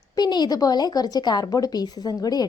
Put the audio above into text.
പിന്നെ ഇതുപോലെ കുറച്ച് കാർഡ്ബോർഡ് പീസസും കൂടി.